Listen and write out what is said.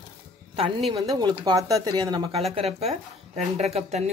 தண்ணி வந்து உங்களுக்கு பார்த்தா தெரியாது, நம்ம கலக்கிறப்ப 2.5 கப் தண்ணி.